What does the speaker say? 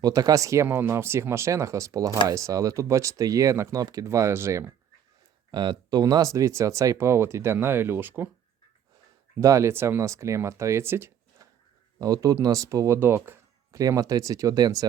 Отака схема на всіх машинах розполагається, але тут, бачите, є на кнопці два режими. То у нас, дивіться, цей провод йде на релюшку. Далі це у нас клема 30. Отут у нас проводок клема 31, це.